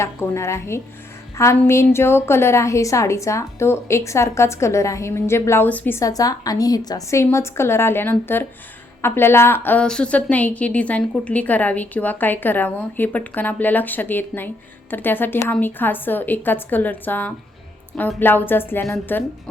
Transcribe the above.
दाखवणार आहे. हा मेन जो कलर आहे साडीचा तो एकसारखाच कलर आहे, म्हणजे ब्लाऊज पिसाचा आणि ह्याचा सेमच कलर आल्यानंतर आपल्याला सुचत नाही की डिझाईन कुठली करावी किंवा काय करावं, हे पटकन आपल्या लक्षात येत नाही. तर त्यासाठी हा मी खास एकाच कलरचा ब्लाऊज असल्यानंतर.